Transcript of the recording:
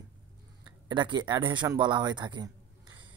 এটাকে অ্যাডহেশন বলা হয়ে থাকে।